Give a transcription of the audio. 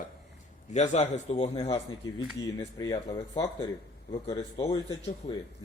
Для захисту вогнегасників від дії несприятливих факторів використовуються чохли.